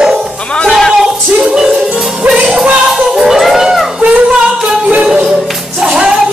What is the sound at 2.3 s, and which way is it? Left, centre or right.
Music, centre.